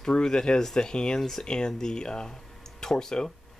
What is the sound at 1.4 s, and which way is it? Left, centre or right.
Speech, left.